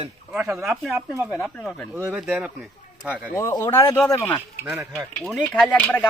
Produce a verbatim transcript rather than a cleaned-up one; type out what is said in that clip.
অসাধারণ। আপনি আপনি মাপেন, আপনি মাপেন। ও এবার দেন আপনি, খাক আগে। ও ওনারে দেওয়া যাবে না। না না, খাক। উনি খালি একবারে।